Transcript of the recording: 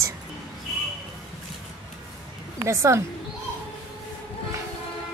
ବେସନ।